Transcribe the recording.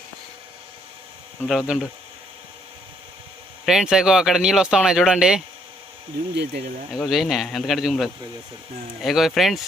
ఉండరు వద్దుండు. ఫ్రెండ్స్, ఎగో అక్కడ నీళ్ళు వస్తా ఉన్నాయి చూడండి. జూమ్ చేస్తే కదా. ఎగో చేయనే, ఎందుకంటే జూమ్ రాదు. ఎగో ఫ్రెండ్స్.